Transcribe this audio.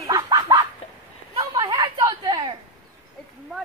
No, my hat's out there! It's muddy.